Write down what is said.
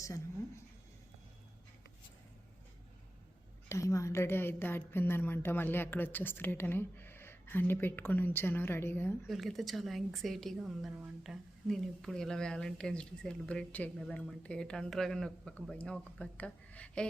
Time already 5 దాటిపోయింది అనమాట. మళ్ళీ ఎక్కడ వచ్చేస్తారేటని అన్నీ పెట్టుకొని ఉంచాను రెడీగా. వీళ్ళకైతే చాలా యాంగ్జైటీగా ఉందనమాట. నేను ఎప్పుడు ఇలా Valentine's day celebrate చేయలేదనమాట. ఏటంటారు కానీ ఒక పక్క భయం, ఒక పక్క ఏ.